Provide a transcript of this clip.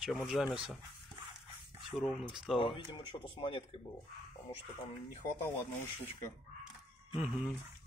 Чем у Джамиса. Все ровно встало. Там, видимо, что-то с монеткой было, потому что там не хватало одного щелчка. Угу.